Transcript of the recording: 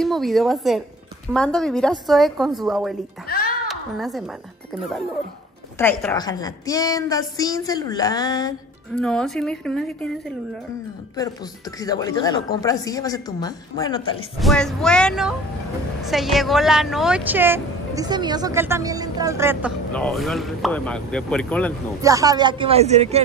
Próximo video va a ser, mando a vivir a Zoe con su abuelita. No. Una semana, para que me valore. Trabajar en la tienda, sin celular. No, sí, mis primas sí tienen celular. No, pero pues si tu abuelita te lo compra así, va a ser tu mamá. Bueno, tales. Pues bueno, se llegó la noche. Dice mi oso que él también le entra al reto. No, yo al reto de Puercolas no. Ya sabía que iba a decir que